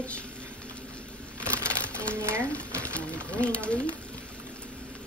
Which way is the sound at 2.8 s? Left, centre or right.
Left.